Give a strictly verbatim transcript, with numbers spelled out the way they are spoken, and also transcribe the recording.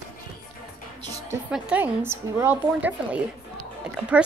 Just different things. We were all born differently. Like a person.